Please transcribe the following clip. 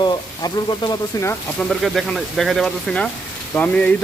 Upload করতে পারতেছি না, আপনাদেরকে দেখাইতে পারতেছি না। তো আমি এই।